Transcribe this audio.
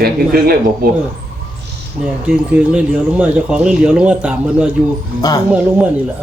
แดงครึ่งๆเลยบ่ปู่ เออ แดงจึ่งขึ่งเลยเหลียวลงมา เจ้าของเลยเหลียวลงมาตามมันว่าอยู่ ลงมา ลงมานี่แหละ